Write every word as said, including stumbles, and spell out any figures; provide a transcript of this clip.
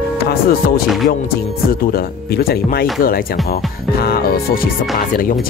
它是收取佣金制度的。比如讲你卖一个来讲哦，它呃收取十巴仙的佣金。